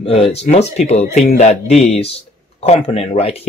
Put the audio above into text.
Most people think that this component right